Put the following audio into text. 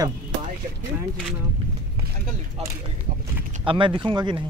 अब मैं दिखूंगा कि नहीं?